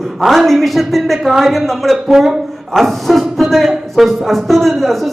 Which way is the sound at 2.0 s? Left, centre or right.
Centre.